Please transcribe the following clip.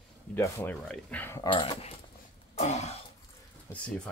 You're definitely right. All right. Let's see if I